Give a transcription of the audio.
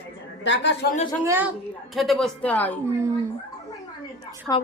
ডাকার সঙ্গে সঙ্গে খেতে বসতে হয়। সব।